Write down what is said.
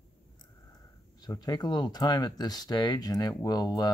So take a little time at this stage and it will